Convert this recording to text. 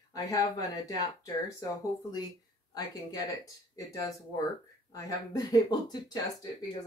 I have an adapter, so hopefully I can get it. It does work. I haven't been able to test it because